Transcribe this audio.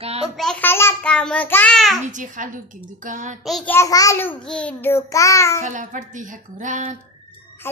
ऊपर खाला का मकान, नीचे खालू की दुकान, नीचे खालू की दुकान, खाला पढ़ती है कुरान।